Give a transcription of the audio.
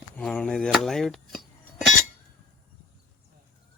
இதெல்லாம்.